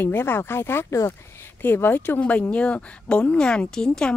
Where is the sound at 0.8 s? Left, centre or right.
Left.